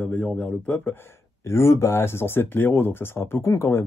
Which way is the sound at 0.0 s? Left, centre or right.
Left.